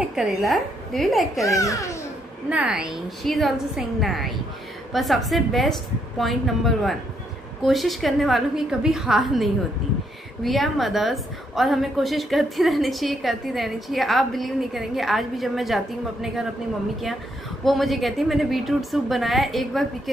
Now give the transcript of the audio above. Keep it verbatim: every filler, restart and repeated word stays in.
Karela? Do you like karela? नहीं, she is also saying नहीं। पर सबसे best point number one, कोशिश करने वालों की कभी हार नहीं होती। We are mothers और हमें कोशिश करती रहनी चाहिए, करती रहनी चाहिए। आप बिलीव नहीं करेंगे, आज भी जब मैं जाती हूँ अपने घर अपनी मम्मी के यहाँ, वो मुझे कहती है मैंने बीटरूट सूप बनाया, एक बार पी के।